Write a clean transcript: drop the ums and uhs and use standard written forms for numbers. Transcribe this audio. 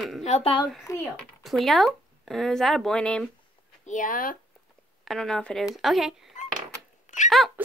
How about Cleo? Cleo? Is that a boy name? Yeah. I don't know if it is. Okay. Oh,